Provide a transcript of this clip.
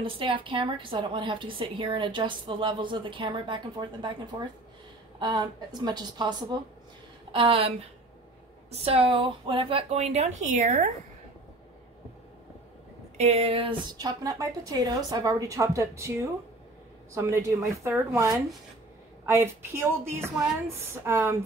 Going to stay off camera because I don't want to have to sit here and adjust the levels of the camera back and forth and back and forth as much as possible. So what I've got going down here is chopping up my potatoes. I've already chopped up two, so I'm going to do my third one. I have peeled these ones.